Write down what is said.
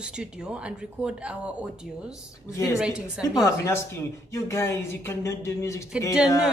Studio and record our audios. We've been writing some People have been asking, you guys, you cannot do music together.